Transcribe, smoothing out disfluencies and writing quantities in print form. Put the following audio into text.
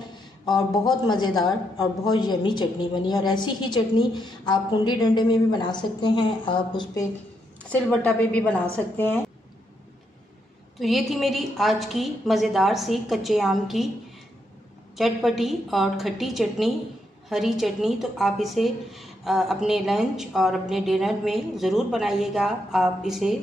और बहुत मज़ेदार और बहुत यमी चटनी बनी। और ऐसी ही चटनी आप कुंडी डंडे में भी बना सकते हैं, आप उस पर सिलबट्टा पे भी बना सकते हैं। तो ये थी मेरी आज की मज़ेदार सी कच्चे आम की चटपटी और खट्टी चटनी, हरी चटनी। तो आप इसे अपने लंच और अपने डिनर में ज़रूर बनाइएगा। आप इसे।